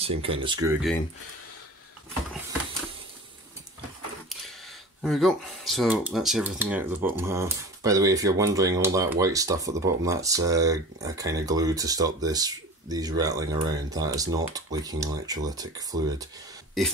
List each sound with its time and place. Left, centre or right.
0.0 s speech: centre
5.0 s speech: centre